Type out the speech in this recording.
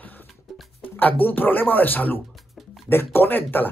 Algún problema de salud. Desconéctala.